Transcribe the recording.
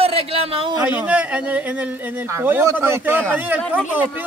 Reclama uno. Ahí en el pollo, cuando usted va a pedir el combo, pide.